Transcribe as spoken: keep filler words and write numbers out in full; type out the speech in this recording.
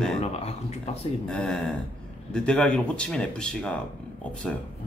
올라가. 아, 그럼 좀 빡세겠네. 예. 근데 내가 알기로 호치민 에프씨가 없어요.